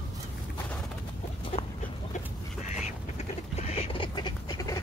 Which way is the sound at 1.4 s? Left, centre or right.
Left.